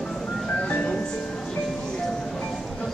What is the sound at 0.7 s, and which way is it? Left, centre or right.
Music, left.